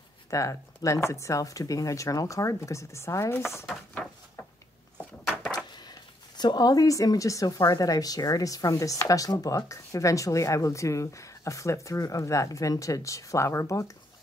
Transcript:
That lends itself to being a journal card because of the size. So all these images so far that I've shared is from this special book. Eventually I will do a flip through of that vintage flower book.